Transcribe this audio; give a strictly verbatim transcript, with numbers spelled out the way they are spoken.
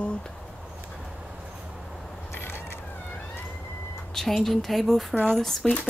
Changing table for all the sweet